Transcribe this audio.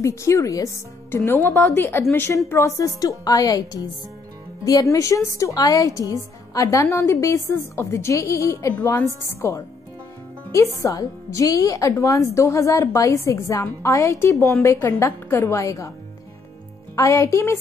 Be curious to know about the admission process to IITs. The admissions to IITs are done on the basis of the JEE Advanced score. इस साल JEE Advanced 2022 exam IIT Bombay conduct करवाएगा। IIT में।